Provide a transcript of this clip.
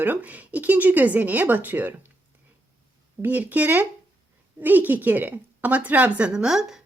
İkinci gözeneğe batıyorum. Bir kere ve iki kere. Ama trabzanımın